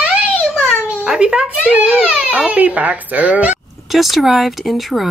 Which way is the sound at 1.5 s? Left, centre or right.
Right.